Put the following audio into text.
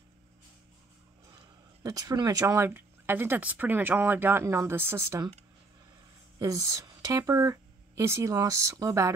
That's pretty much all I think that's pretty much all I've gotten on this system. Is tamper, AC loss, low battery.